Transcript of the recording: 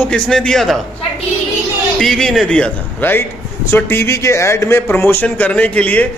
किसने दिया था? टीवी ने दिया था, राइट। सो टीवी के एड में प्रमोशन करने के लिए।